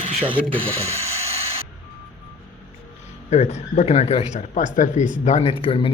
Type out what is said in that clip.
Dışarıda bir de bakalım. Evet, bakın arkadaşlar, pastel face'i daha net görmeniz.